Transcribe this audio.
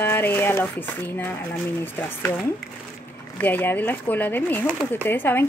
Es a la oficina, a la administración de allá de la escuela de mi hijo, porque ustedes saben.